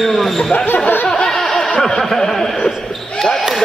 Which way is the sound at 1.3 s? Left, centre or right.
Centre.